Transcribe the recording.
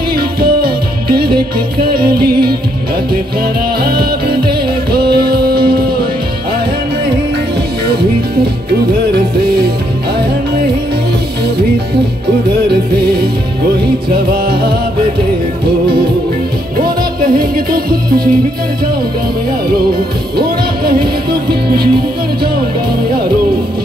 को दिल देके कर ली रात खराब देखो। आया नहीं अभी तक उधर से, आया नहीं अभी तक उधर से कोई जवाब देखो। वो ना कहेंगे तो खुदकुशी भी कर जाऊंगा मैं यारो, वो ना कहेंगे तो खुदकुशी भी कर जाऊंगा मैं यारो।